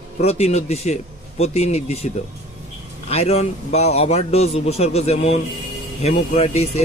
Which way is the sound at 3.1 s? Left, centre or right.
Left.